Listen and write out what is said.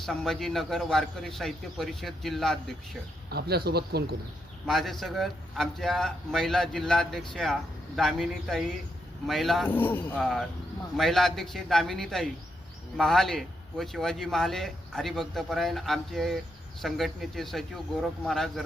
संभाजीनगर वारकरी साहित्य परिषद जिल्हा अध्यक्ष. आपल्यासोबत कोण कोण आहे? माझे सगळं आमच्या महिला जिल्हाध्यक्षा दामिनीताई, महिला अध्यक्ष दामिनीताई महाले व शिवाजी महाले हरिभक्तपरायण, आमचे संघटनेचे सचिव गोरख महाराज.